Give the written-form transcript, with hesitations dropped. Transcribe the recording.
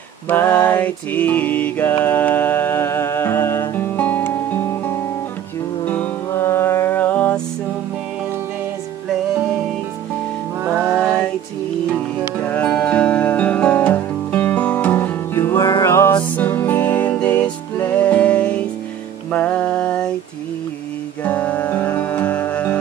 Mighty God. You are awesome in this place, mighty God. You are awesome in this place, mighty God.